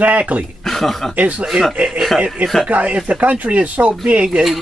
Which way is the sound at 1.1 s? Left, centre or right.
Right.